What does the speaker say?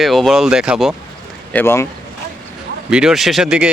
Overall দেখাবো এবং ভিডিওর শেষের দিকে।